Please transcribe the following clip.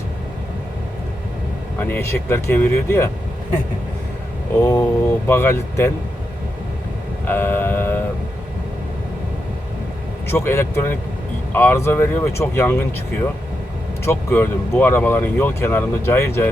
Hani eşekler kemiriyordu ya. O bagalitten çok elektronik arıza veriyor ve çok yangın çıkıyor. Çok gördüm bu arabaların yol kenarında cayır cayır.